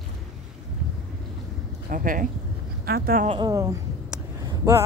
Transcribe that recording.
Okay. I thought, well,